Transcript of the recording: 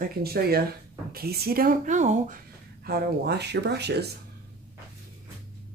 I can show you, in case you don't know, how to wash your brushes.